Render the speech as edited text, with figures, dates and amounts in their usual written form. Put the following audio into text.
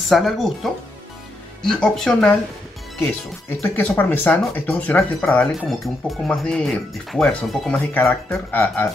Sal al gusto y opcional queso. Esto es queso parmesano, esto es opcional, esto es para darle como que un poco más de fuerza, un poco más de carácter a